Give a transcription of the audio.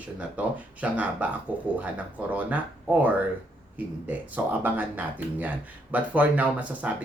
Na to, siya nga ba ang kukuha ng corona or hindi? So, abangan natin yan. But for now, masasabi